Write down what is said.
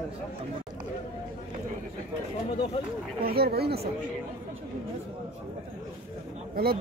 41 صح. يلا.